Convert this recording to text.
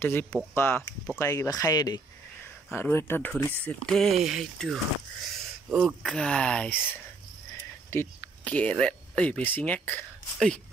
যি পোকাই কিবা খায়ে দেই। আৰু এটা ধৰিছে দেই সেইটো। অ' গাইছ, তিত কেৰে এই বেচিঙেক এই।